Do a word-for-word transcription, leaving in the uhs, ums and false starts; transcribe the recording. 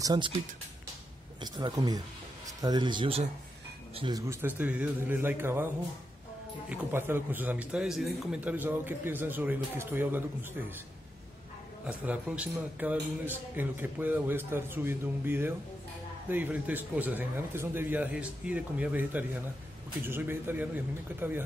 Sanskrit. Esta es la comida. Está deliciosa. Si les gusta este video, denle like abajo y compártalo con sus amistades y dejen comentarios abajo qué piensan sobre lo que estoy hablando con ustedes. Hasta la próxima. Cada lunes en lo que pueda voy a estar subiendo un video de diferentes cosas. Generalmente son de viajes y de comida vegetariana, porque yo soy vegetariano y a mí me encanta viajar.